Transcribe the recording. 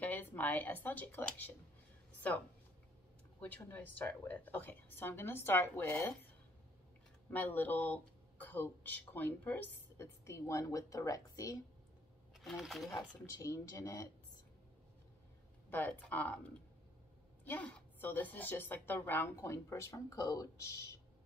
Guys, my SLG collection. So which one do I start with? Okay, so I'm gonna start with my little Coach coin purse. It's the one with the Rexy, and I do have some change in it. But yeah, so this is just like the round coin purse from Coach.